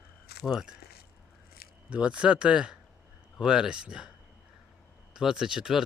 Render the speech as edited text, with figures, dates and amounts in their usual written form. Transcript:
От. 20 вересня. 24.